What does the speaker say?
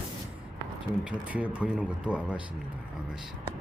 지금 저 뒤에 보이는 것도 아가씨입니다. 아가씨.